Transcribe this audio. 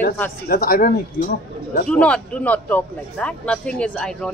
Khasi. That's ironic, you know. Do not talk like that. Nothing is ironic.